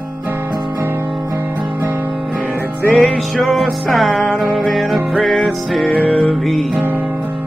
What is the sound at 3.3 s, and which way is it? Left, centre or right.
Music, centre.